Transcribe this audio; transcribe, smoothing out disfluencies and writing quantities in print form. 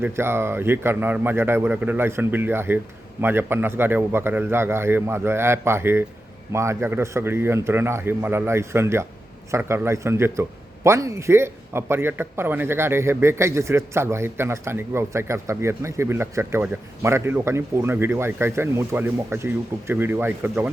हे करणार. माझ्या ड्रायव्हराकडे लायसन बिल्ले आहेत, माझ्या 50 गाड्या उभा करायला जागा आहे, माझं ॲप आहे, माझ्याकडं सगळी यंत्रणा आहे, मला लायसन द्या. सरकार लायसन देतं. पण हे पर्यटक परवान्याच्या गाड्या हे बेकायदेशीरच चालू आहेत, त्यांना स्थानिक व्यवसाय करता बी येत नाही, हे बी लक्षात ठेवायचं. मराठी लोकांनी पूर्ण व्हिडिओ ऐकायचा आणि मोचवाले मोकाशी यूट्यूबचे व्हिडिओ ऐकत जाऊन.